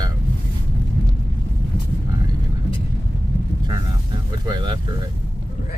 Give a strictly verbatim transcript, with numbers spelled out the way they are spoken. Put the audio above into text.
Out. Alright, you gonna turn off now? Which way, left or right? Right.